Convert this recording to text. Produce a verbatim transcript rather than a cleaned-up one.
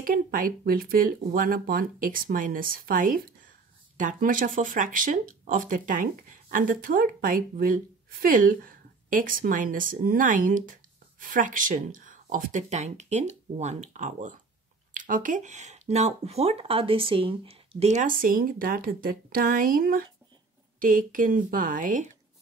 Second pipe will fill one upon x minus five, that much of a fraction of the tank, and the third pipe will fill x minus ninth fraction of the tank in one hour. Okay, now what are they saying? They are saying that the time taken by